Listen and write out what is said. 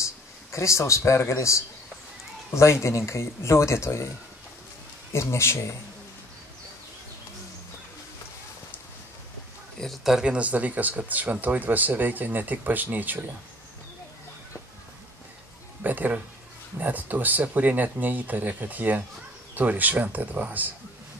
Kristaus pergalės laidininkai, liudytojai ir nešėjai. Ir dar vienas dalykas, kad šventoji dvasia veikia ne tik bažnyčioje, bet ir net tuose, kurie net neįtarė, kad jie turi šventą dvasią.